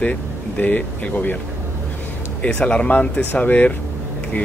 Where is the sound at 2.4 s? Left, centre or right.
Left.